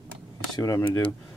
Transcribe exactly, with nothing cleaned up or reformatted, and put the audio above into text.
You see what I'm gonna do?